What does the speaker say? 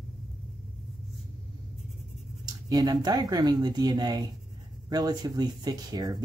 And I'm diagramming the DNA relatively thick here.